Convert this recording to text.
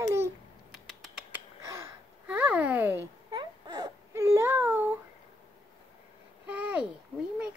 Hi. Hello. Hey, will you make